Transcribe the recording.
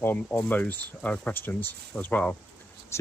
on those questions as well.